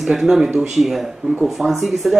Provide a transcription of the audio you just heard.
घटना में दोषी है उनको फांसी की सजा।